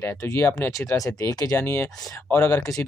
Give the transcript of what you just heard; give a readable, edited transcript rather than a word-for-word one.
है। तो ये आपने अच्छी तरह से देख के जानी है। और अगर किसी